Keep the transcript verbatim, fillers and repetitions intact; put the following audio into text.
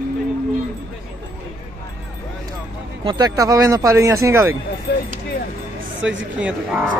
Quanto é que tá valendo a parelhinha assim, galera? É seis e quinhentos. seis e quinhentos aqui, pessoal.